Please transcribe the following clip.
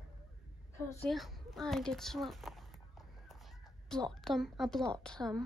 Because, yeah, I did some blocked them. I blocked them.